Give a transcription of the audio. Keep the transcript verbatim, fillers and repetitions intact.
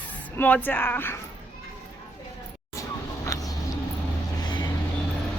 মজা।